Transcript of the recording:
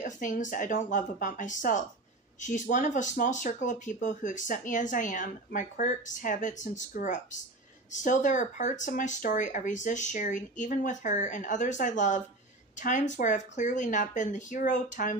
Of things I don't love about myself. She's one of a small circle of people who accept me as I am, my quirks, habits, and screw-ups. Still, there are parts of my story I resist sharing, even with her and others I love, times where I've clearly not been the hero, times